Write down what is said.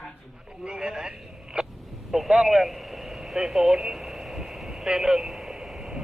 ถูกต้องเลย4041